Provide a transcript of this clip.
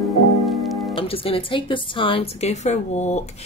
I'm just going to take this time to go for a walk.